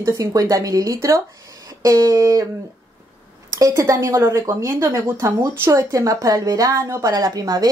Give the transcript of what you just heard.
150 mililitros. Este también os lo recomiendo, me gusta mucho. Este es más para el verano, para la primavera.